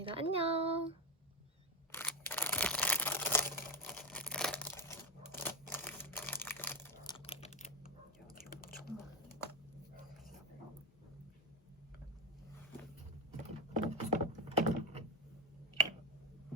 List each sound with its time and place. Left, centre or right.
0.0 s speech: centre
1.9 s single-lens reflex camera: centre
5.3 s a sound: centre
7.1 s computer keyboard: left
8.4 s whispering: left
13.9 s a sound: right